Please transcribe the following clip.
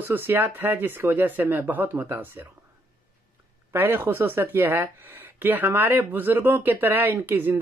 खुसूसियात है जिसकी वजह से मैं बहुत मुतासिर हूँ। पहली खुसूसियत यह है कि हमारे बुज़ुर्गों की तरह इनकी।